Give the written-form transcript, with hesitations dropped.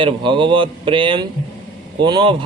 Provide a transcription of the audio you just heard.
ভগবত প্রেম কোনো।